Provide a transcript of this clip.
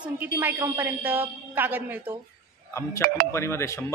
किती मायक्रॉनपर्यंत कागद मिळतो? आमच्या कंपनीमध्ये 100.